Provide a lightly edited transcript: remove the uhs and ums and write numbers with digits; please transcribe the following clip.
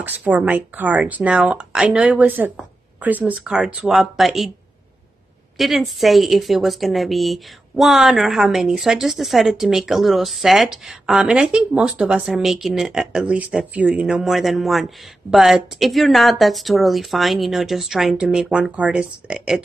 For my cards. Now, I know it was a Christmas card swap, but it didn't say if it was going to be one or how many. So I just decided to make a little set. And I think most of us are making at least a few, you know, more than one. But if you're not, that's totally fine. You know, just trying to make one card is